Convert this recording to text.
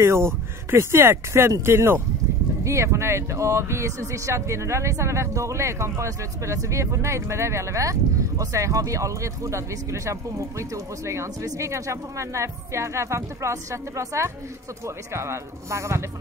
Jo prestert frem til nå? Vi er fornøyd, og vi syns ikke at vi nødvendigvis har levert dårlige kamper i sluttspillet, så vi er fornøyd med det vi har levert. Og så har vi aldri trodd at vi skulle kjempe om opprykk til Obos-ligaen, så hvis vi kan kjempe om en fjerde, femteplass, sjetteplass her, så tror jeg vi skal være veldig fornøyd.